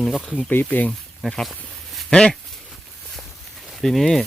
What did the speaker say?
ก็ครึ่งปี๊บเองนะครับ เฮ้ ทีนี้